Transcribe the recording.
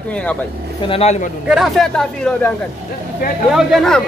Tun en aɓay. Mi fenanaali ma ɗum. Kadi a feeta fiirooɓe an kadi. Mi yawjanaama.